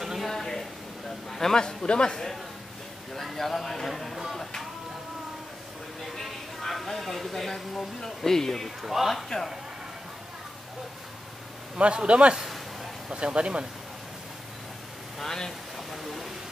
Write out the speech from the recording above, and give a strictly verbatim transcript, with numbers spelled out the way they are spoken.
Eh Mas, udah Mas. Jalan-jalan lah. Makanya kalau kita naik mobil, Iya betul. Lancar. Mas, udah Mas. Mas yang tadi mana? Mana? Kapan dulu?